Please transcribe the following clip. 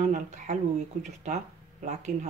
Channelka xalwo way ku jirtaa, laakiin.